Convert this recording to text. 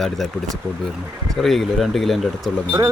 പിടിച്ച് കൊണ്ടുവരുന്നു. ചെറിയ കിലോ, 2 കിലോന്റെ അടുത്തുള്ള മീൻ.